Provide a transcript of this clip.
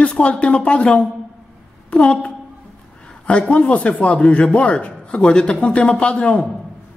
Escolhe o tema padrão. Pronto. Aí quando você for abrir o Gboard, agora ele está com o tema padrão.